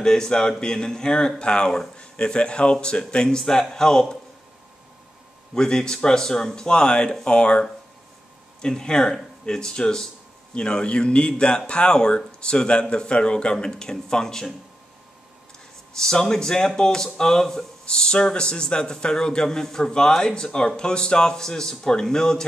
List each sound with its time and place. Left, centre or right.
0.0 s speech: centre
5.5 s speech: centre
16.0 s speech: centre